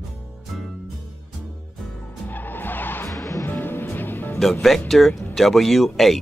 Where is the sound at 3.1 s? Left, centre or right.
Left.